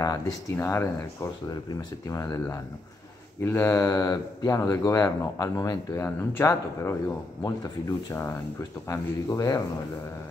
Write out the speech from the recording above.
A destinare nel corso delle prime settimane dell'anno. Il piano del governo al momento è annunciato, però io ho molta fiducia in questo cambio di governo.